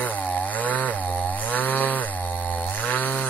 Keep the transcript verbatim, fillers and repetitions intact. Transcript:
(no speech)